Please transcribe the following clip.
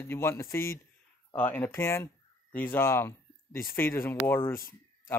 You want to feed in a pen, these feeders and waterers.